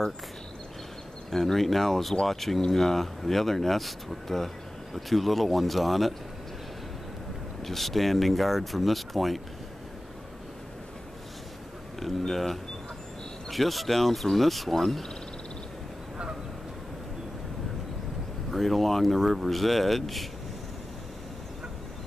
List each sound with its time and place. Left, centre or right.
1.3 s speech: centre
7.6 s speech: centre
12.0 s speech: centre
18.5 s speech: centre